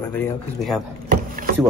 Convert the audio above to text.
My video because we have two.